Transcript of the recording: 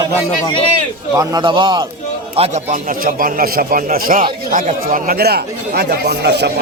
52 52 double আগে 5200 5200 5200 আগে 54 গেরা আগে 5200।